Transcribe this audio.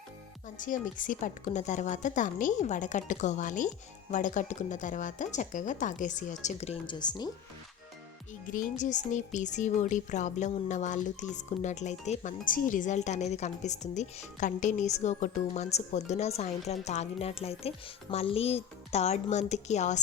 మంచిగా మిక్సీ పట్టుకున్న తర్వాత దాన్ని వడకట్టుకోవాలి. వడకట్టుకున్న తర్వాత చక్కగా తాగేసేయచ్చు గ్రీన్ జ్యూస్ని. ఈ గ్రీన్ జ్యూస్ని పీసీఓడి ప్రాబ్లం ఉన్న వాళ్ళు తీసుకున్నట్లయితే మంచి రిజల్ట్ అనేది కనిపిస్తుంది. కంటిన్యూస్గా ఒక 2 మంత్స్ పొద్దున సాయంత్రం తాగినట్లయితే మళ్ళీ థర్డ్ మంత్కి.